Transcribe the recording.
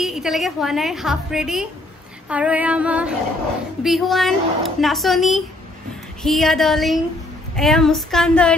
এতিয়ালৈকে হোৱা নাই, হাফ ৰেডি। আৰু এয়া আমাৰ বিহুৱান নাচনী হিয়া ডাৰ্লিং, এয়া মুস্কান।